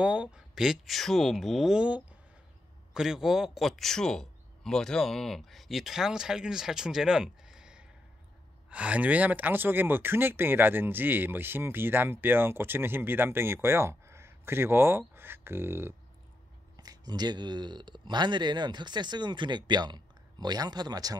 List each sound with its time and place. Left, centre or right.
0.0 s speech: centre
1.7 s speech: centre; by 15.9 s right
16.7 s speech: right